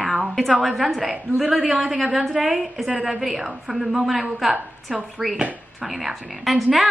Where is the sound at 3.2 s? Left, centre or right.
Centre.